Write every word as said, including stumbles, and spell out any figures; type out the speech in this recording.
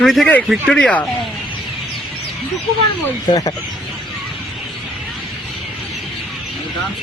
থেকে ভিক্টোরিয়া। সুকুমার বলছে।